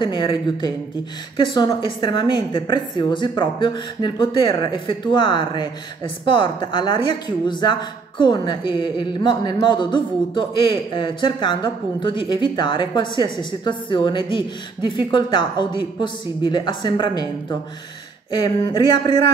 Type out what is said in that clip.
Tenere gli utenti, che sono estremamente preziosi proprio nel poter effettuare sport all'aria chiusa nel modo dovuto e cercando appunto di evitare qualsiasi situazione di difficoltà o di possibile assembramento. Riaprirà.